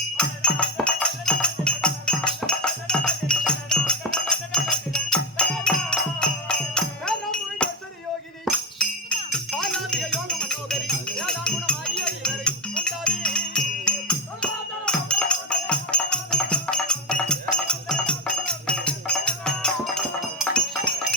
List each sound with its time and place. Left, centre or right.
0.2 s music: centre